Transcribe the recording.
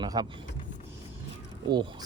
นะครับ โอ้